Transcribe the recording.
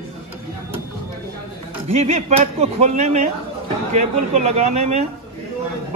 VVPAT को खोलने में, केबल को लगाने में।